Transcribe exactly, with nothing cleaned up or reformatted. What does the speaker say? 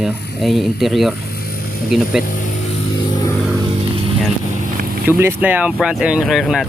Ayan yung interior na ginupit. Yan. Tubeless na yan ang front and rear natin.